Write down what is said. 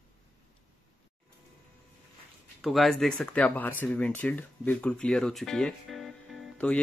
तो गाइस देख सकते हैं आप, बाहर से भी विंडशील्ड बिल्कुल क्लियर हो चुकी है। तो ये।